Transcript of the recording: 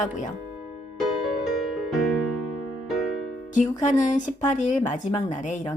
하고요. 귀국하는 18일 마지막 날에.